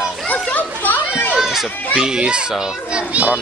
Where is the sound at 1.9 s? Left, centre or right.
Right.